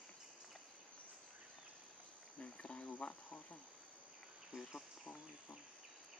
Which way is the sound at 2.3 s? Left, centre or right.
Left.